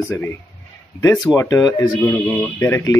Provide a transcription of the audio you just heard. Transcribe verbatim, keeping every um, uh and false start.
Away. This water is going to go directly.